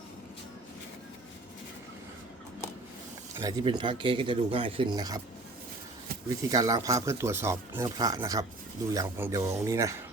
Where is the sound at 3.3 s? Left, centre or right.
Centre.